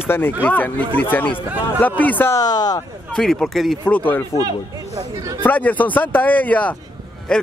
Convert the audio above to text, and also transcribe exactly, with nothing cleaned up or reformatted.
Ni, cristian, ni cristianista. La pisa Firi, porque disfruto del fútbol. Frangerson Santa Ella. El